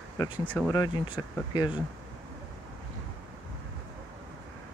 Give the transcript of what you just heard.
Rocznicę urodzin trzech papieży.